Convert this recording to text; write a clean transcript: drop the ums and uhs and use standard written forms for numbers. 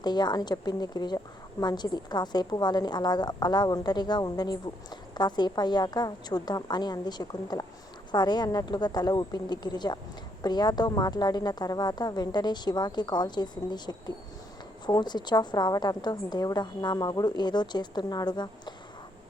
అత్తయ్యా అని చెప్పింది గిరిజ. మంచిది. కాసేపు వాళ్ళని అలా ఒంటరిగా ఉండనివ్వు. కాసేపయ్యాక చూద్దాం అని అంది శకుంతల. సరే అన్నట్లుగా తల ఊపింది గిరిజ. ప్రియాతో మాట్లాడిన తర్వాత వెంటనే శివాకి కాల్ చేసింది శక్తి. Phone switch off రావటంతో దేవుడా! నా మగుడు ఏదో చేస్తున్నాడుగా.